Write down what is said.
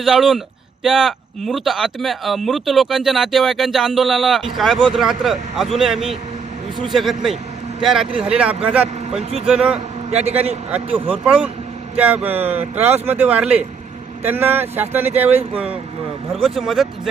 जाळून त्या मृत लोकांच्या नातेवाईकांच्या आंदोलनाला ही काळभोर रात्र अजूनही आम्ही विसरू शकत नाही. त्या रात्री झालेल्या अपघातात 25 जण या ठिकाणी अति होरपळून त्या ट्रॅव्हल्समध्ये वारले. त्यांना शासनाने त्यावेळेस भरघोस मदत.